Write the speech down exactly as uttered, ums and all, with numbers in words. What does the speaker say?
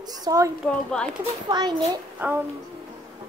Sorry, bro, but I couldn't find it. Um.